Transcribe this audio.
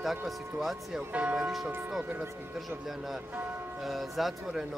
Takva situacija u kojima je više od 100 hrvatskih državljana zatvoreno.